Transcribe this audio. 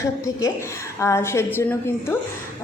থেকে, সেজন্য কিন্তু।